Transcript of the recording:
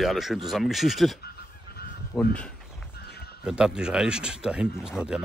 Alles schön zusammengeschichtet. Und wenn das nicht reicht, da hinten ist noch der.